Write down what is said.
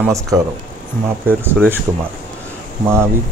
నమస్కారం, మా పేరు సురేష్ కుమార్. మావి.